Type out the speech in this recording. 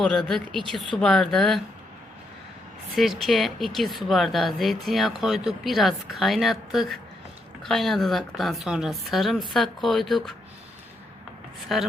Doğradık. 2 su bardağı sirke, 2 su bardağı zeytinyağı koyduk. Biraz kaynattık. Kaynadıktan sonra sarımsak koyduk.